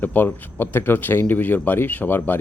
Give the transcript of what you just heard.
প্রত্যেকটা হচ্ছে ইন্ডিভিজুয়াল বাড়ি, সবার বাড়ি।